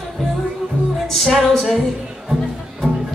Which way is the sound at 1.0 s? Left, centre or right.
Centre.